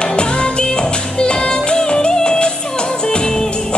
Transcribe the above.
लागे लागे रे सांवरे।